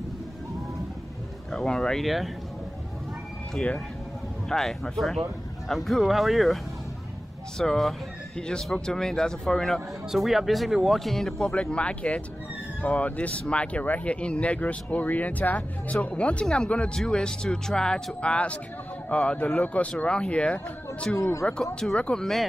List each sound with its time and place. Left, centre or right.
1.5 s speech: centre
3.6 s speech: centre
4.5 s speech: centre
11.5 s a man's voice: centre
21.2 s speech: left
21.7 s speech: centre